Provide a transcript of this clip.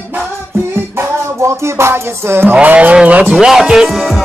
Walk it by yourself. Oh, let's walk it.